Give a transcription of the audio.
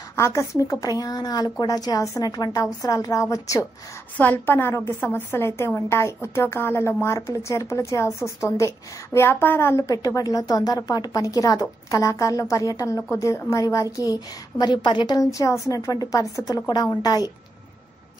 ఆకస్మిక ప్రయాణాలు కూడా చేయాల్సినటువంటి అవసరాలు రావచ్చు. స్వల్ప అనారోగ్య సమస్యలు అయితే ఉంటాయి. ఉద్యోగాలలో మార్పులు చేర్పులు చేయాల్సి వస్తుంది. వ్యాపారాలు పెట్టుబడిలో తొందరపాటు పనికిరాదు. కళాకారులు పర్యటనలు కొద్ది మరి వారికి మరియు పర్యటనలు చేయాల్సినటువంటి పరిస్థితులు కూడా ఉంటాయి.